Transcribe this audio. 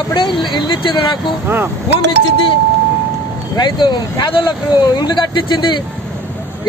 అప్పుడే ఇల్లు ఇచ్చింది నాకు, భూమి ఇచ్చింది, రైతు పేదలకు ఇల్లు కట్టించింది.